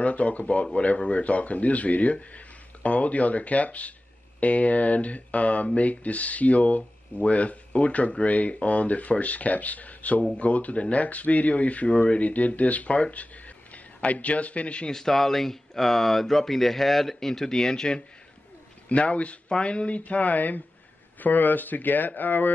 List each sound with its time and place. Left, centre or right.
0.0 s speech: left
14.9 s speech: centre
18.9 s speech: left